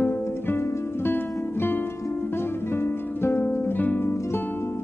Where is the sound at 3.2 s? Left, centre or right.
Left.